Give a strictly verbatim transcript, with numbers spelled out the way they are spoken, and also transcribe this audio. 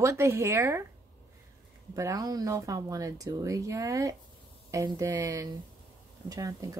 What the hair, but I don't know if I want to do it yet. And then I'm trying to think of.